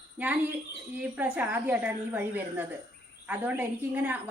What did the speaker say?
ഞാൻ ഈ പ്രാവശ്യം ആദ്യമായിട്ടാണ് ഈ വഴി വരുന്നത്. അതുകൊണ്ട് എനിക്കിങ്ങനെ.